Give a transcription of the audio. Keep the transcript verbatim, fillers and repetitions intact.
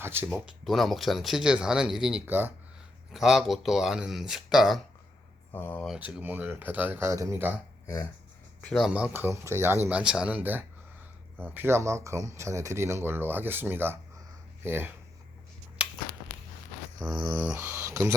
같이 먹, 노나 먹자는 취지에서 하는 일이니까 가고 또 아는 식당 어, 지금 오늘 배달 가야 됩니다. 예, 필요한 만큼, 저 양이 많지 않은데 어, 필요한 만큼 전해드리는 걸로 하겠습니다. 예. 어, 금산.